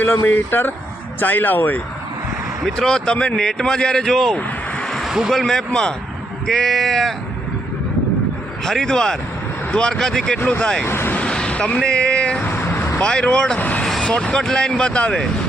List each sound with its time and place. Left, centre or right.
0.0 s speech: left
2.7 s speech: centre
4.8 s a sound: centre
5.0 s a sound: centre
5.3 s speech: centre
8.6 s speech: centre
10.8 s speech: left
11.3 s vehicle: centre
12.5 s vehicle: left
12.7 s vehicle: left
13.0 s speech: left
13.6 s speech: left
14.0 s speech: centre